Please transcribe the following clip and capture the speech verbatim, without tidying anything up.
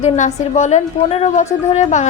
নাসির বলেন, পনেরো বছর ধরে।